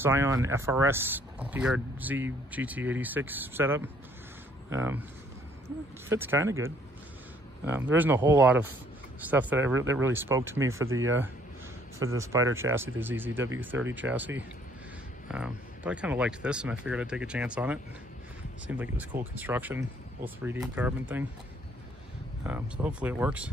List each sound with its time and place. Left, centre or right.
0.0 s speech: centre
6.0 s speech: centre
7.9 s speech: centre
10.8 s speech: right
12.2 s speech: centre
22.4 s speech: centre